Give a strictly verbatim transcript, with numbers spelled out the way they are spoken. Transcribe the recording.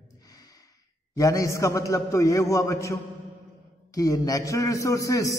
यानी इसका मतलब तो ये हुआ बच्चों कि ये नेचुरल रिसोर्सेज।